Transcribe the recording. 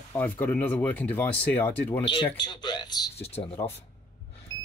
I've got another working device here. I did want to check. Two breaths. Let's just turn that off.